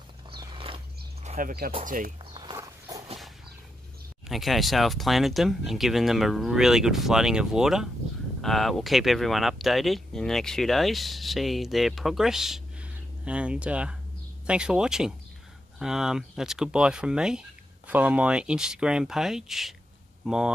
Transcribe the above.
Have a cup of tea. Okay, so I've planted them and given them a really good flooding of water. We'll keep everyone updated in the next few days, see their progress, and thanks for watching. That's goodbye from me. Follow my Instagram page, my